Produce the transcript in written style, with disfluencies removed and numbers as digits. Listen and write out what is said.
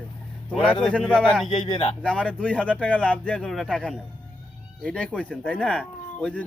তোমরা কইছেন বাবা নিগেইবে না যে আমার 2000 টাকা লাভ দিয়ে গরুটা টাকা নেও, এইটাই কইছেন তাই না? ওই যে।